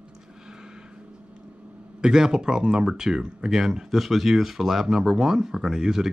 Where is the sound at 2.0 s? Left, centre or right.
Centre.